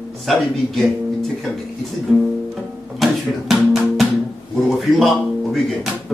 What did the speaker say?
Sa de b'i gɛn, i tɛ kɛ gɛn, i tɛ don hali su in na. Ngɔnɔnkɔfinba o b'i gɛn.